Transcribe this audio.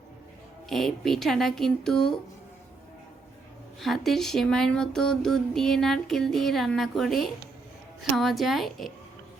এই পিঠাটা কিন্তু হাতের সেমাইয়ের মতো দুধ দিয়ে নারকেল দিয়ে রান্না করে খাওয়া যায়।